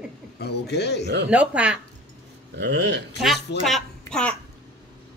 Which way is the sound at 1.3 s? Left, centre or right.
Centre.